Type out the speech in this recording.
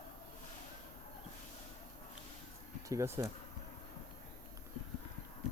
ঠিক আছে।